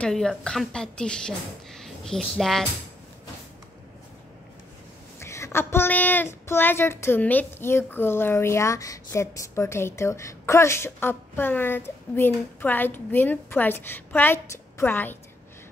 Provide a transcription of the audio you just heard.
Your competition, he said. A pleasure to meet you, Gloria, said Potato. Crush opponent, win pride, win pride, pride, pride.